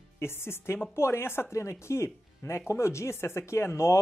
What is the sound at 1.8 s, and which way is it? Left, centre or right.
Speech, left.